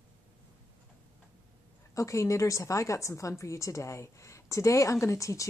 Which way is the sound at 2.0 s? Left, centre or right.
Left.